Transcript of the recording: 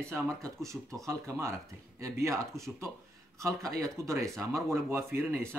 Markaad ku shubto khalka, ma aragtay, ee biyaha aad ku shubto, khalka ayaad ku daraysaa. Mar waliba waa fiirinaysaa.